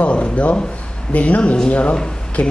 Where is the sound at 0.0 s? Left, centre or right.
Left.